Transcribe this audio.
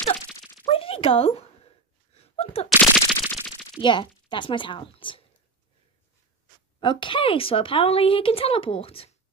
Where did he go? What the? Yeah, that's my talent. Okay, so apparently he can teleport.